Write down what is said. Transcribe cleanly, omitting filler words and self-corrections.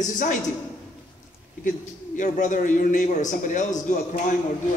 Society. You could, your brother or your neighbor or somebody else do a crime or do